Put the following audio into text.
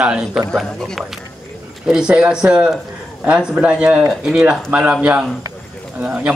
Ni tuan-tuan dan puan-puan. Jadi saya rasa sebenarnya inilah malam yang